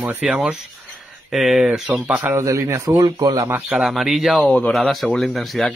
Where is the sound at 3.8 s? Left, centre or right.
Centre.